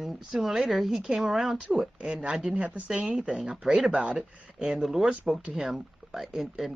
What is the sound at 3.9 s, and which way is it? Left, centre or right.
Speech, right.